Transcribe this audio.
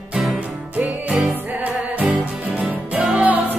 Inside.